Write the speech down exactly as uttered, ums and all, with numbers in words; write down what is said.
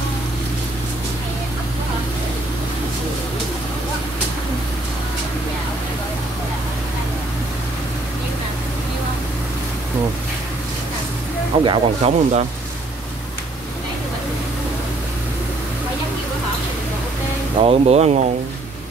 Ốc gạo còn sống không ta? Rồi bữa ăn ngon.